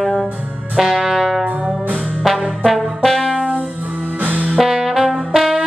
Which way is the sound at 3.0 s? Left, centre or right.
Centre.